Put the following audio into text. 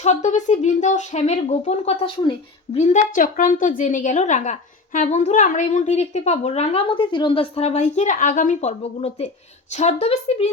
ছদ্মবেশী বৃন্দা ও শ্যামের গোপন কথা শুনে বৃন্দার চক্রান্ত জেনে গেল রাঙা। হ্যাঁ বন্ধুরা, আমরা এমনটি দেখতে পাবো রাঙামতি তীরন্দাজ ধারাবাহিকের আগামী পর্বগুলোতে। ছদ্মবেশী।